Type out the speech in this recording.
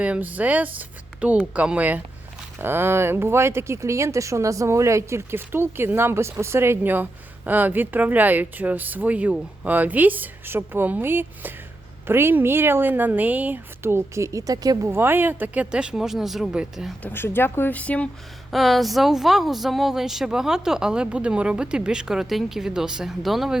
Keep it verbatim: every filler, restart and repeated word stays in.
М З з втулками. Е, Бувають такі клієнти, що нас замовляють тільки втулки, нам безпосередньо е, відправляють е, свою е, вісь, щоб ми приміряли на неї втулки. І таке буває, таке теж можна зробити. Так що дякую всім е, за увагу. Замовлень ще багато, але будемо робити більш коротенькі відоси. До нових.